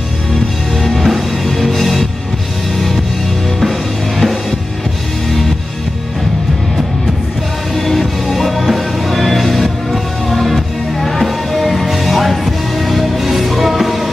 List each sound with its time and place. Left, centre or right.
0.7 s music: centre
4.2 s music: centre
7.7 s music: centre